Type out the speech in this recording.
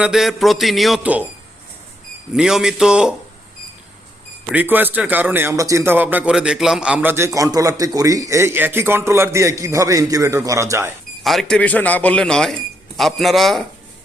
আপনাদের প্রতিনিয়ত নিয়মিত রিকোয়েস্টের কারণে আমরা চিন্তা ভাবনা করে দেখলাম আমরা যে কন্ট্রোলারটি করি এই একই কন্ট্রোলার দিয়ে কিভাবে ইনকিউবেটর করা যায়। আরেকটি বিষয় না বললে নয়, আপনারা